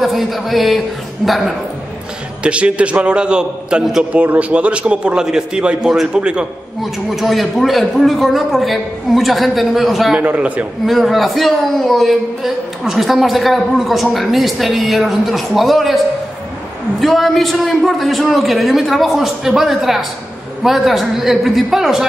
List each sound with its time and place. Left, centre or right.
0.0 s a man's voice: centre
2.4 s a man's voice: centre
4.1 s a man's voice: right
6.8 s a man's voice: centre
10.2 s a man's voice: right
10.9 s a man's voice: centre
17.0 s a man's voice: centre